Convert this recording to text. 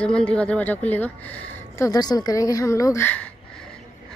जब मंदिर का दरवाज़ा खुलेगा तो दर्शन करेंगे हम लोग।